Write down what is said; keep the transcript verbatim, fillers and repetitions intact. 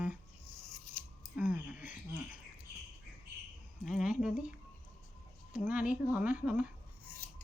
อืม ไหนไหนดูดิ แต่งหน้าดิหล่อไหมหล่อไหม